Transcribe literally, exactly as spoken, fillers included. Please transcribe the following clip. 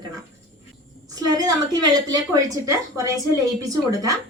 Slurry നമുക്ക് ഈ വെള്ളത്തിലേക്ക് ഒഴിച്ചിട്ട് കുറേശ്ശെ ലയിപ്പിച്ച് കൊടുക്കാം.